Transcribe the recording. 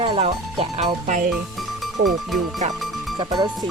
เราจะเอาไป ปลูกอยู่กับสับปะรดสี